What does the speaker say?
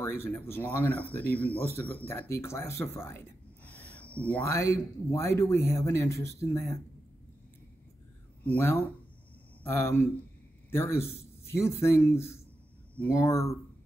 And it was long enough that even most of it got declassified. Why do we have an interest in that? Well, there is few things more